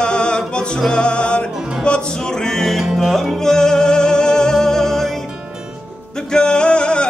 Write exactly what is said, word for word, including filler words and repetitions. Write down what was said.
Pode chorar, pode sorrir também. De quem